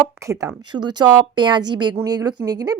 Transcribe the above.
খেতাম, শুধু চপ, পেঁয়াজি, বেগুনি এগুলো কিনে কিনে।